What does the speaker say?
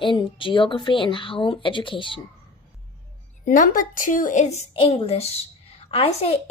In geography and home education. Number 2 is English. I say.